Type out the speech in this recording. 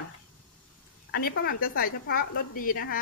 อันนี้ป้าแหม่มจะใส่เฉพาะรสดีนะคะ